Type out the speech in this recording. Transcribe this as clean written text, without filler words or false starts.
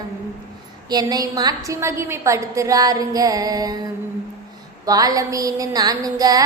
என்னை மாற்றி மகிமைப்படுத்துறாருங்க. வாழ மீன் நானுங்க.